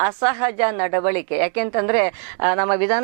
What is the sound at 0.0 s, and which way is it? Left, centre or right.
A woman's voice, centre.